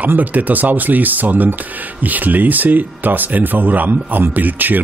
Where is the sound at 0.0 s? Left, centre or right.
Right.